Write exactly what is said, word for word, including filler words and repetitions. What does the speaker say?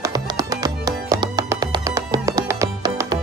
(no speech)